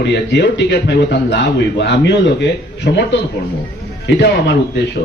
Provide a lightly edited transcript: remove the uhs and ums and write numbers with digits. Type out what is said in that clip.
করিয়া যেও টিকিট পাইব তার লাভ হইব, আমিও লোকে সমর্থন করবো, এটাও আমার উদ্দেশ্য।